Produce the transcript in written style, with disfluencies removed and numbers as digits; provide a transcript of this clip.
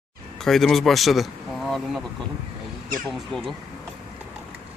Kaydımız başladı. Ağırlığına bakalım. Depomuz dolu.